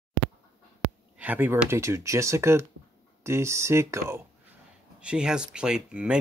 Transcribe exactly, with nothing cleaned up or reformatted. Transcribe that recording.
Happy birthday to Jessica DiCicco. She has played many.